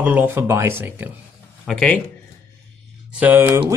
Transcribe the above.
Model of a bicycle. Okay, so